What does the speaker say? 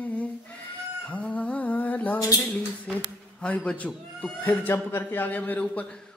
हाँ लाडली से। हाँ बच्चू, तू फिर जंप करके आ गया मेरे ऊपर।